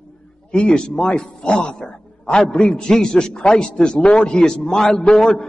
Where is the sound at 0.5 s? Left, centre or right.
Centre.